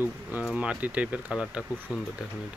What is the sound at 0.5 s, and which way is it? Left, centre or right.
Speech, centre.